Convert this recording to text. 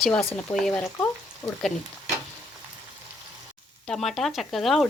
వాసన పోయే వరకు ఉడకనిద్దాం. టమాటా చక్కగా.